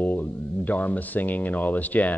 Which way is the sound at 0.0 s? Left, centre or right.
Left.